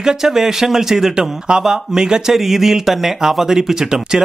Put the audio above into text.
മികച്ച വേഷങ്ങൾ ചെയ്തിട്ടും അവ മികച്ച രീതിയിൽ തന്നെ അവതരിപ്പിച്ചിട്ടും ചില